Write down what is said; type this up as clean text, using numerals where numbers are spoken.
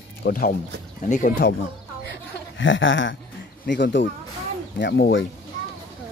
កូនធំអានេះកូនធំនេះកូនទូចអ្នកមួយ។